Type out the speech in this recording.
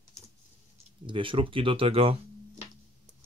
Dwie śrubki do tego.